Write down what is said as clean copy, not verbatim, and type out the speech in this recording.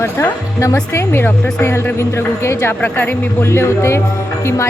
नमस्ते, मी doctor Snehal Ravindra Ghuge. ज्या प्रकारे मी बोलले होते की